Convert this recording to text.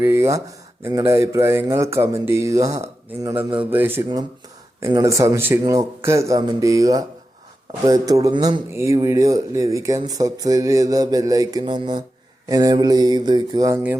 ചെയ്യുക, നിങ്ങളുടെ അഭിപ്രായങ്ങൾ കമൻറ്റ് ചെയ്യുക, നിങ്ങളുടെ നിർദ്ദേശങ്ങളും നിങ്ങളുടെ സംശയങ്ങളും ഒക്കെ കമൻറ്റ് ചെയ്യുക. അപ്പോൾ തുടർന്നും ഈ വീഡിയോ ലഭിക്കാൻ സബ്സ്ക്രൈബ് ചെയ്ത ബെല്ലൈക്കൺ ഒന്ന് എനേബിൾ ചെയ്ത് വയ്ക്കുക. അങ്ങനെ.